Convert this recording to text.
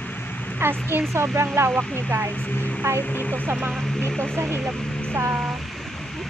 As in, sobrang lawak niya, guys. Kahit dito sa.